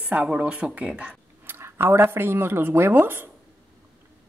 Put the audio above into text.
Sabroso queda. Ahora freímos los huevos.